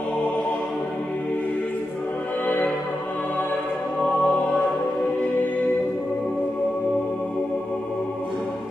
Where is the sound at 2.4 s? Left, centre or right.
Centre.